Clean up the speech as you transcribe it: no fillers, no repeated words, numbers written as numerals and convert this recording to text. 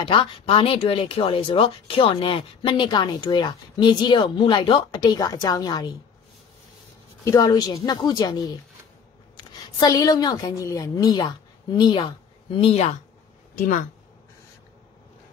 ဒါဘာနဲ့တွဲလဲချော့လဲဆိုတော့ ချော့နန်းမနစ်ကနဲ့တွဲတာ။မြေကြီးတဲ့ကိုမှုလိုက်တော့ အတိတ်ကအကြောင်းအရာတွေ။ပြီးသွားလို့ရှိရင် နှစ်ခုကြံနေတယ်။14လုံးမြောက်ခန်းကြီးလေးက နီတာနီတာနီတာ ဒီမှာ။